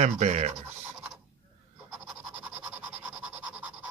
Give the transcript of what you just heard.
Bears.